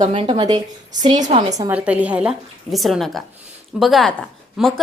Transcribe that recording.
कमेंटमध्ये श्री स्वामी समर्थ लिहायला विसरू नका. बघा आता मकर.